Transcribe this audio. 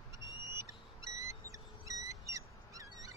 (no speech)